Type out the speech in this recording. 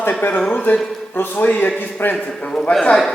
Тепер грузить про свої якісь принципи. Вибачайте.